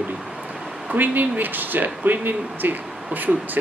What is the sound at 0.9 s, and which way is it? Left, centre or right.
Speech, right.